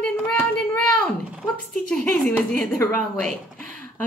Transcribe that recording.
And round and round. Whoops, Teacher Tracy was doing it the wrong way.